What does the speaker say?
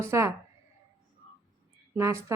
નાસ્તા.